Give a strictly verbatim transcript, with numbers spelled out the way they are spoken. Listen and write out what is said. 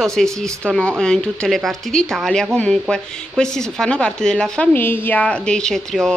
So se esistono eh, in tutte le parti d'Italia, comunque questi fanno parte della famiglia dei cetrioli.